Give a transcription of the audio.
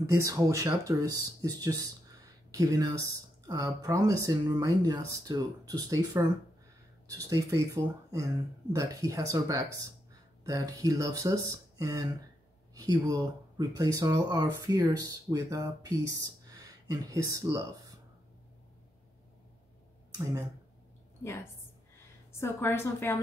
This whole chapter is just giving us a promise and reminding us to stay firm, to stay faithful, and that He has our backs, that He loves us, and He will replace all our fears with peace in His love. Amen. Yes. So Cornerstone family,